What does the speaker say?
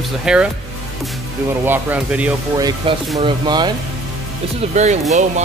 Sahara. Do a little walk around video for a customer of mine. This is a very low